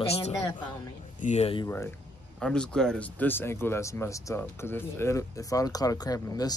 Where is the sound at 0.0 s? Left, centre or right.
Centre.